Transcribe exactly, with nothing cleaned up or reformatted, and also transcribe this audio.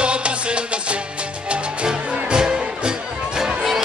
Pa' ser nación.